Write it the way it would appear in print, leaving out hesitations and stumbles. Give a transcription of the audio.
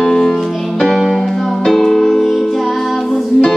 Then here the holy dove was.